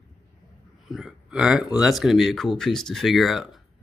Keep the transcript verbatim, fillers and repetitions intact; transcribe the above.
All right, well, that's gonna be a cool piece to figure out.